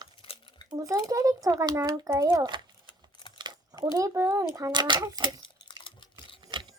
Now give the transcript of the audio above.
무슨 캐릭터가 나올까요? 조립은 다나가 할 수 있어.